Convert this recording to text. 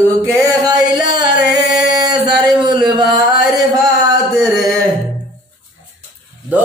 লোকে খাইলা রে, সারিমুল ভাইর ভাত রে।